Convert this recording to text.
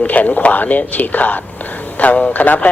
แขนขวาเนี่ยฉีกขาด ทางคณะแพ